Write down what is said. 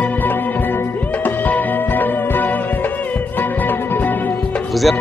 Vous êtes.